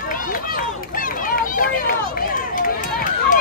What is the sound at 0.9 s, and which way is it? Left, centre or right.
Children playing, left.